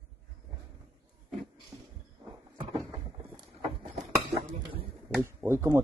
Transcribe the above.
Uy, hoy como.